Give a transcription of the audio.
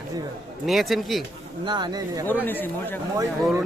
নিয়েছেন কি? না, নেই। গরু নিছি, গরু।